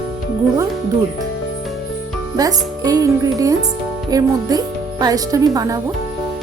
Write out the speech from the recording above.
গুঁড়ো দুধ। ব্যাস, এই ইনগ্রিডিয়েন্টস এর মধ্যেই পায়েসটা আমি বানাবো।